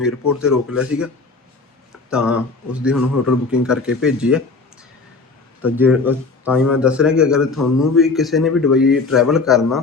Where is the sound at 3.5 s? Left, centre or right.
Centre.